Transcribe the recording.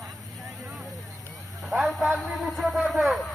ফল পাকলে নিচে পড়বে।